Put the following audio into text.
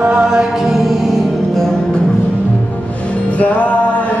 Thy kingdom come, thy